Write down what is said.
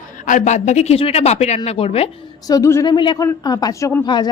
আর বাদবাকি খিচুড়িটা বাপি রান্না করবে। সো দুজনে মিলে এখন 5 রকম ভাজা।